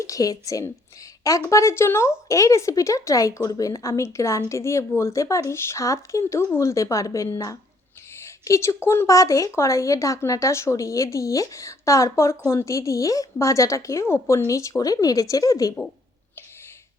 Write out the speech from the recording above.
খেয়েছেন। একবারের জন্য এই রেসিপিটা ট্রাই করবেন, আমি গ্যারান্টি দিয়ে বলতে পারি স্বাদ কিন্তু ভুলতে পারবেন না। কিছুক্ষণ বাদে কড়াইয়ের ঢাকনাটা সরিয়ে দিয়ে তারপর খুন্তি দিয়ে ভাজাটাকে ওপর নিচ করে নেড়ে চেড়ে দেব।